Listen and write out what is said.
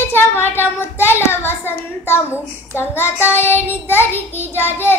చెమట ముత్తెల వసంతము సంగతాయనిద్దరికి.